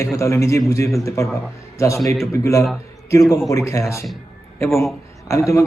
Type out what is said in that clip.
দেখো, তাহলে নিজেই বুঝিয়ে ফেলতে পারবা যে আসলে এই টপিকগুলো কীরকম পরীক্ষায় আসে। এবং আমি তোমাকে